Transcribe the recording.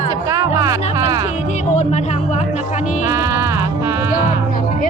19 บาท เราไม่นับค่ะ บัญชีที่โอนมาทางวัดนะคะนี่ ค่ะค่ะ ยอดนะคะ